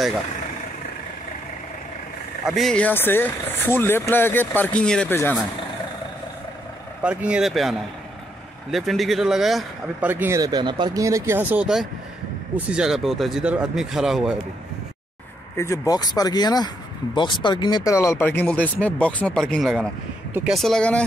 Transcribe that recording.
जाएगा। अभी यहाँ से फुल लेफ्ट लगा के पार्किंग एरिया पे जाना है, पार्किंग एरिया पे आना है। लेफ्ट इंडिकेटर लगाया, अभी पार्किंग एरिया पे आना है। पार्किंग एरिया कहाँ से होता है? उसी जगह पे होता है जिधर आदमी खड़ा हुआ है। अभी ये जो बॉक्स पार्किंग है ना, बॉक्स पार्किंग में पैरेलल पार्किंग बोलते हैं, इसमें बॉक्स में पार्किंग लगाना है। तो कैसे लगाना है?